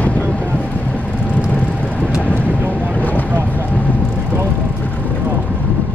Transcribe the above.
You don't want to go across that. You don't want to go across.